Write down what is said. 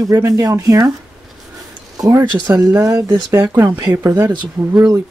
Ribbon down here. Gorgeous. I love this background paper. That is really